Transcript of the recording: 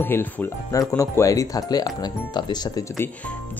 Helpful. আপনার কোনো query থাকলে আপনারা কিন্তু তাদের সাথে যদি